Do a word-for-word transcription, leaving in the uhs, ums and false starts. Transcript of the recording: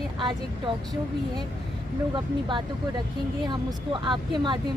आज एक talk show भी है, लोग अपनी बातों को रखेंगे, हम उसको आपके माध्यम।